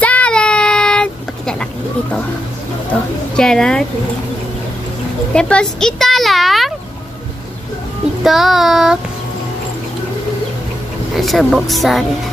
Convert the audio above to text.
Seven! Pakita lang ito. Ito. Gerard. Tapos, ito lang. Ito. Nasa buksan.